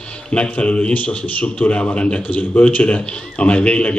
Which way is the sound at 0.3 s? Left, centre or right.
Left.